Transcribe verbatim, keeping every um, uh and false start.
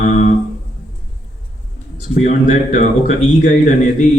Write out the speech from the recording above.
So beyond that, ఒక ఈ guide అనేది.